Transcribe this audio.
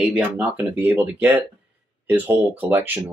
Maybe I'm not going to be able to get his whole collection.